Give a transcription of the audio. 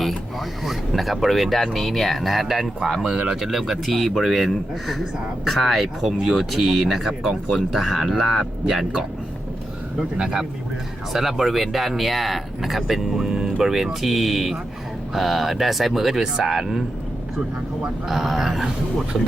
นะครับบริเวณด้านนี้เนี่ยนะฮะด้านขวามือเราจะเริ่มกันที่บริเวณ ค่ายพรหมโยธีนะครับกองพลทหารราบยานเกาะ นะครับ สำหรับบริเวณด้านนี้นะครับเป็นบริเวณที่ ด้านซ้ายมือก็จะเป็นศาล ส่วนทางเข้าวัดพระธรรมกายมีทั้งหมด สม